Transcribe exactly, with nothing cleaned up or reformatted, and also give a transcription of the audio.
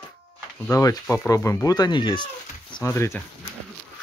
Ну, давайте попробуем, будут они есть. Смотрите.